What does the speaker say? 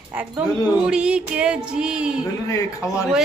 একদম 20 কেজি। খাওয়ার।